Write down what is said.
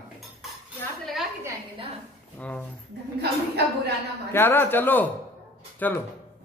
यहाँ से लगा के जाएंगे ना। हाँ। गंगा मैया बुरा ना माने। क्या रहा, चलो चलो।